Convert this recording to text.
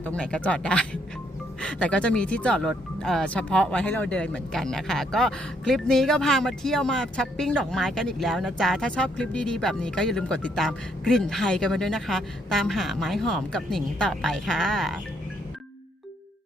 ตรงไหนก็จอดได้ แต่ก็จะมีที่จอดรถเฉพาะไว้ให้เราเดินเหมือนกันนะคะ ก็คลิปนี้ก็พามาเที่ยวมาช้อปปิ้งดอกไม้กันอีกแล้วนะจ๊ะ ถ้าชอบคลิปดีๆแบบนี้ก็อย่าลืมกดติดตามกลิ่นไทยกันมาด้วยนะคะ ตามหาไม้หอมกับหนิงต่อไปค่ะ